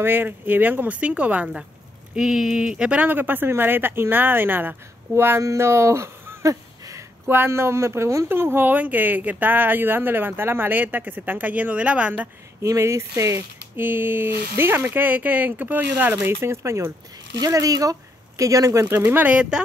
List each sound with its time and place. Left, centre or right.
0.0 s speech: right
7.2 s speech: right
12.6 s speech: right
13.7 s speech: right